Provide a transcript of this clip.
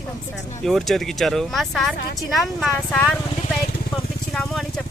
ఎవరి చేతికి ఇచ్చారు? మా సార్కి ఇచ్చినాం. మా సార్ ఉండి పైకి పంపించినాము అని.